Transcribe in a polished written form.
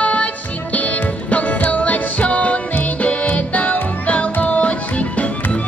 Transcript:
Ох, золоченые да уголочки.